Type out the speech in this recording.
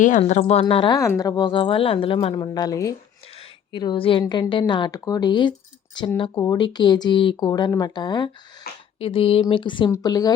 అందరూ బాగున్నారా? అందరూ బాగోవాలి, అందులో మనం ఉండాలి. ఈరోజు ఏంటంటే నాటుకోడి, చిన్న కోడి, కేజీ కోడి అనమాట. ఇది మీకు సింపుల్గా.